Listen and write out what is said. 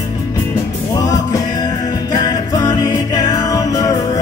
Walking kind of funny down the